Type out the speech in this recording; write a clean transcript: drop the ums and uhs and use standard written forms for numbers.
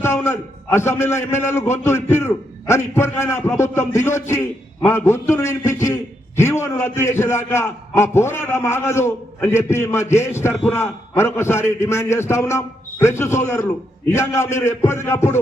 ఉన్నది. అసెంబ్లీలో ఎమ్మెల్యేలు గొంతు ఇప్పిర్రు, కానీ ఇప్పటికైనా ప్రభుత్వం దిగొచ్చి మా గొంతును వినిపించి జీవోను రద్దు చేసేదాకా మా పోరాటం ఆగదు అని చెప్పి మా జేఏసీ తరఫున మరొకసారి డిమాండ్ చేస్తా ఉన్నాం. ప్రెస్ సోదరులు, నిజంగా మీరు ఎప్పటికప్పుడు.